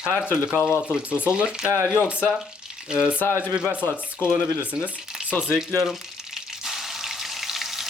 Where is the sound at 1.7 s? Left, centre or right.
Left.